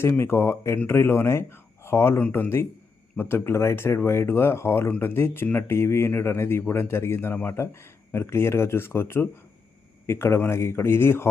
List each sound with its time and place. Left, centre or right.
0.0 s speech: left